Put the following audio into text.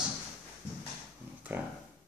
Okay.